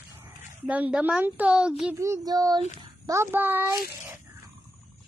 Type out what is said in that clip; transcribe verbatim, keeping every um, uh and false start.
Damdaman to, Gibidon. Bye-bye.